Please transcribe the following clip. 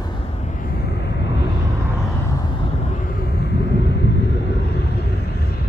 (no speech)